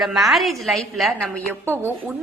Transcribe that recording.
Marriage லைஃப்ல நம்ம எப்பவும்.